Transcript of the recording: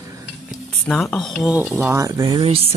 It's not a whole lot, very, very simple.